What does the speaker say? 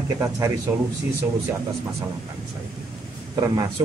Kita cari solusi-solusi atas masalah bangsa ini, termasuk.